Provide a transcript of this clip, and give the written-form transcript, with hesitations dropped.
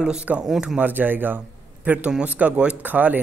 उसका ऊँट मर जाएगा, फिर तुम उसका गोश्त खा लेना।